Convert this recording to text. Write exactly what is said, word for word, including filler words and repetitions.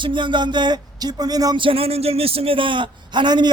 십 년 가운데 기쁨이 넘쳐나는 줄 믿습니다. 하나님이.